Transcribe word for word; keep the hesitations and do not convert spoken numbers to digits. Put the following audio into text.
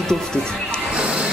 Duftet.